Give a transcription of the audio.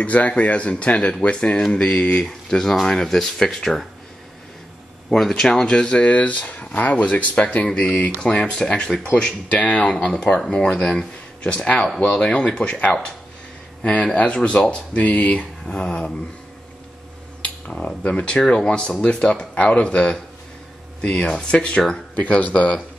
Exactly as intended within the design of this fixture. One of the challenges is I was expecting the clamps to actually push down on the part more than just out. Well, they only push out. And as a result, the material wants to lift up out of the fixture because the